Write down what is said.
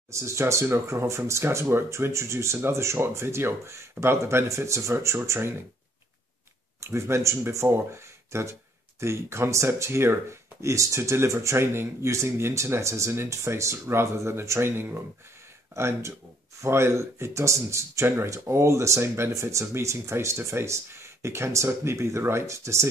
This is Deasún Ó Conchúir from Scatterwork to introduce another short video about the benefits of virtual training. We've mentioned before that the concept here is to deliver training using the internet as an interface rather than a training room. And while it doesn't generate all the same benefits of meeting face-to-face, it can certainly be the right decision.